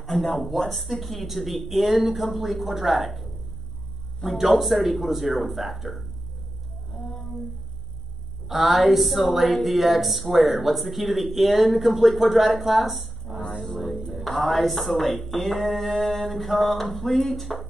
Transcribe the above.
And now what's the key to the incomplete quadratic? We don't set it equal to 0 and factor. Isolate the x squared. What's the key to the incomplete quadratic, class? Isolate. Isolate. Incomplete.